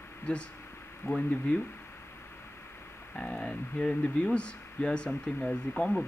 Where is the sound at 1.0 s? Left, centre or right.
Left.